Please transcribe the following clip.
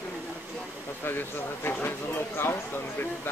Para fazer suas refeições no local da universidade.